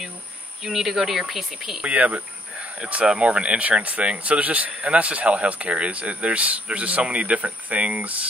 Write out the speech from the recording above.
You need to go to your PCP. Well, yeah, but it's more of an insurance thing. So there's just, and that's just how healthcare is. There's just so many different things.